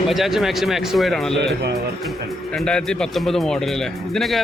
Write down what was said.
Bajaj maxima X wide ആണല്ലോ അല്ലേ? 2019 model അല്ലേ? ഇതിനൊക്കെ?